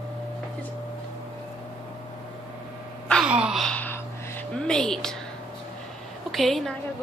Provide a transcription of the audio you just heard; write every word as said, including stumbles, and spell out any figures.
Ah, oh, mate. Okay, now I gotta go.